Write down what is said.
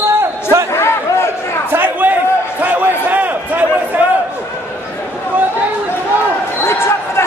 Tight waist. Tight waist half. Tight waist half. Reach up for the